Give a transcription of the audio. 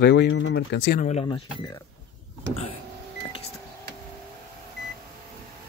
Traigo ahí una mercancía, no me la van a chingar. A ver, aquí está.